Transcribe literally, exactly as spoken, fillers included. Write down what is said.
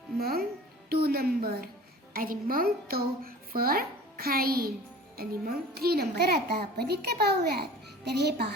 मग to number आणि मग तो फळ खाईल आणि मग थ्री नंबर. तर आता आपण इथे पाहूयात. तर हे पहा.